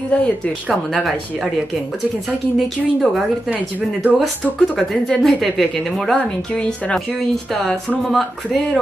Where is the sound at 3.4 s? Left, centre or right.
Right.